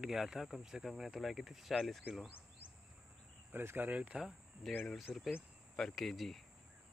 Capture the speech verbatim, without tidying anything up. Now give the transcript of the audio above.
गया था, कम से कम मैंने तुलाई की थी चालीस किलो। कल इसका रेट था डेढ़ सौ रुपये पर के जी।